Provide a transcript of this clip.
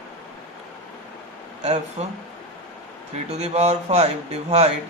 F 3 to the power 5 divide.